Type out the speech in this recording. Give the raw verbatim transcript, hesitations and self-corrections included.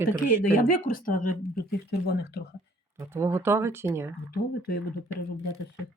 Такі, я використала вже до тих червоних трохи. А то готове чи ні? Готове, то я буду переробляти все.